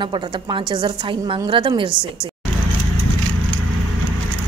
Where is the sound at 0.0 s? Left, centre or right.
Centre.